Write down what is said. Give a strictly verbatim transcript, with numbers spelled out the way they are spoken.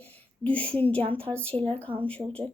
Düşüncem tarzı şeyler kalmış olacak.